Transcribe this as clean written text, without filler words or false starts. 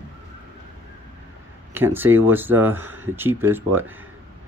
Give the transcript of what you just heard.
Can't say it was the cheapest, but